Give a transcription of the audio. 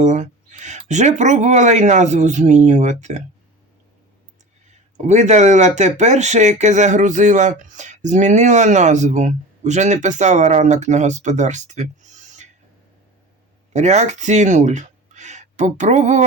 Вже пробувала й назву змінювати. Видалила те перше, яке загрузила, змінила назву. Вже не писала "Ранок на господарстві". Реакції нуль. Попробувала.